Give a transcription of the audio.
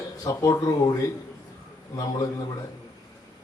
സപ്പോർട്ടോടുകൂടി നമ്മളിന്നിവിടെ.